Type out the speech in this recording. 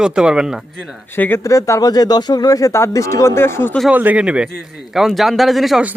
করতে পারবেন না। জি না। সেক্ষেত্রে তারপর যে দর্শক নেবে সে তার দৃষ্টিকোণ থেকে সুস্থ সবল দেখে নেবে। জি জি। কারণ জানধারে জিনিস অসুস্থ।